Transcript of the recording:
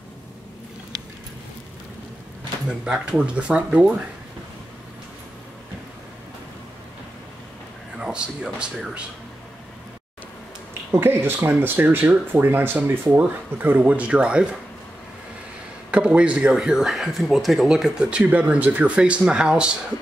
And then back towards the front door. And I'll see you upstairs. Okay, just climbing the stairs here at 4974 Lakota Woods Drive. A couple ways to go here. I think we'll take a look at the two bedrooms. If you're facing the house,